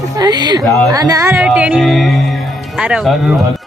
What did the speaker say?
અને આરવ ટેણિયું, આરવ.